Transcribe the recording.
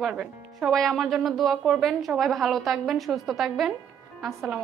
পারবেন। সবাই আমার জন্য দোয়া করবেন, সবাই ভালো থাকবেন, সুস্থ থাকবেন। আসসালামু।